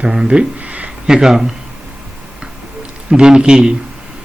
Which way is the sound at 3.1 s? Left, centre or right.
Centre.